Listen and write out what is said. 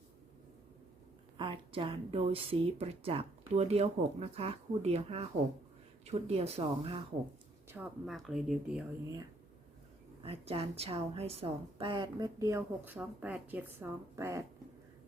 อาจารย์โดยสีประจักษ์ตัวเดียว6นะคะ คู่เดียว56ชุดเดียว256ชอบมากเลยเดียวๆอย่างเงี้ย อาจารย์เชาให้28เม็ดเดียว628 728